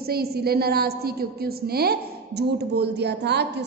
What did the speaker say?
इसीलिए नाराज थी क्योंकि उसने झूठ बोल दिया था कि।